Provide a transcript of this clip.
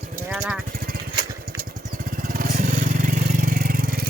แล้วนะคะ